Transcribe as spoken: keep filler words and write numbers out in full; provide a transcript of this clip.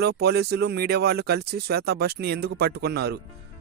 పోలీసులు, మీడియా వాళ్ళు కలిసి శ్వేతా భట్ని ఎందుకు పట్టుకున్నారు?